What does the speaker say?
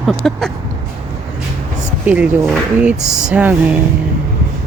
Spilyo, it's hanging.